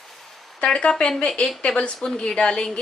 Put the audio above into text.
तड़का pan में 1 tablespoon घी डालेंगे।